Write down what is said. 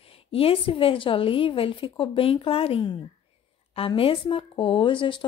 E esse verde oliva, ele ficou bem clarinho. A mesma coisa eu estou